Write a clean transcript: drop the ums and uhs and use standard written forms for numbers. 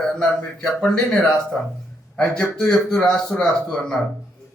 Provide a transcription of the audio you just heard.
అన్నారు, మీరు చెప్పండి నేను రాస్తాను అని చెప్తూ చెప్తూ రాస్తూ రాస్తూ అన్నారు.